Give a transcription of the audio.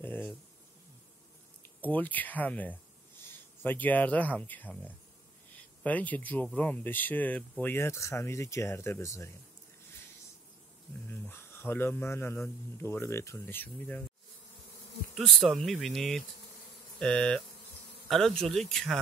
گل کمه و گرده هم کمه. برای اینکه جبران بشه باید خمیر گرده بذاریم. حالا من الان دوباره بهتون نشون می‌دم. دوستان می‌بینید الان جلوی.